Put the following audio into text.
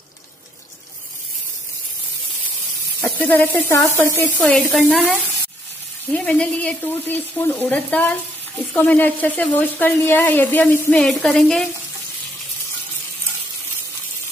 अच्छी तरह से साफ करके इसको ऐड करना है। ये मैंने लिए 2 टीस्पून उड़द दाल, इसको मैंने अच्छे से वॉश कर लिया है, ये भी हम इसमें ऐड करेंगे।